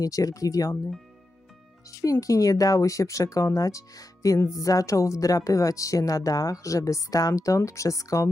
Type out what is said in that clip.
Zniecierpliwiony. Świnki nie dały się przekonać, więc zaczął wdrapywać się na dach, żeby stamtąd przez komin.